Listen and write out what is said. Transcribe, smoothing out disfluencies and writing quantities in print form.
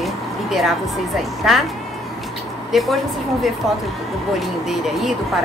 Liberar vocês aí, tá? Depois vocês vão ver foto do bolinho dele aí, do